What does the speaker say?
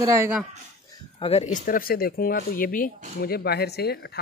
आएगा। अगर इस तरफ से देखूंगा तो ये भी मुझे बाहर से।